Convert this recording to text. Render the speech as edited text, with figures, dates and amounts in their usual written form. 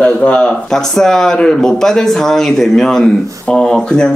박사를 못 받을 상황이 되면 그냥.